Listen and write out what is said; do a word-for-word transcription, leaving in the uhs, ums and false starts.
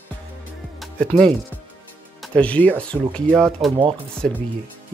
اثنين، تشجيع السلوكيات أو المواقف السلبية.